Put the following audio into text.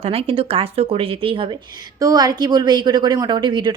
নয়, কিন্তু কাজ তো করে যেতেই হবে। তো আর কি বলবো, এই করে করে মোটামুটি ভিডিওটা।